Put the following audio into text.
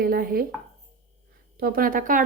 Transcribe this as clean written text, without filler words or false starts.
आहे. तो आपण आता काढ.